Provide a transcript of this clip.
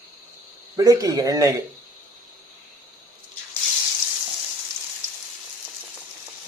ಬಿಡಕ್ಕೆ ಈಗ ಎಣ್ಣೆಗೆ.